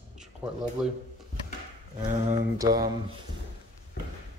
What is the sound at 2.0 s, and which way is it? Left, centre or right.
Speech, right.